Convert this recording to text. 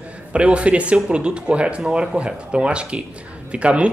para eu oferecer o produto correto na hora correta. Então acho que ficar muito